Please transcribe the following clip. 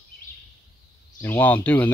And while I'm doing